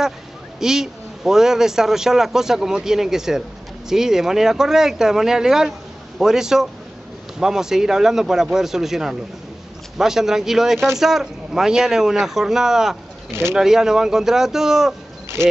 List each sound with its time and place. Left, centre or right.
0.6 s a man's voice: centre
13.3 s speech: right
13.6 s a man's voice: centre